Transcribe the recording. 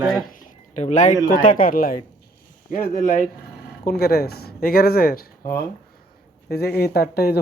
Light কোথাকার light? Light. কোন garage? এই গ্যারেজের? হ্যাঁ। এই যে এই তারটা, এই যে।